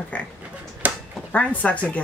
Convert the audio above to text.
Okay. Brian sucks at